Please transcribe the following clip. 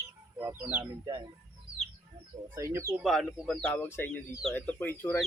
Kuha po namin dyan. Ayan po. Sa inyo po ba, ano po bang tawag sa inyo dito? Ito po itsura.